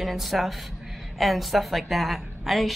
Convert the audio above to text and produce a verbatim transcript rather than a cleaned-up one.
And stuff and stuff like that. I know you